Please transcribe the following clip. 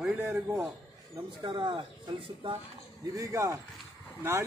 ಮಹಿಳೆಯರಿಗೂ ನಮಸ್ಕಾರ ಸಲ್ಲಿಸುತ್ತಾ, ಇದೀಗ ನಾಳೆ.